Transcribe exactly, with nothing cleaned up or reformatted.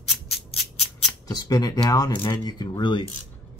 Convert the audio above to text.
to spin it down, and then you can really